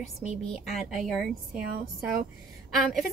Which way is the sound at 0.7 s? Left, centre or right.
Centre.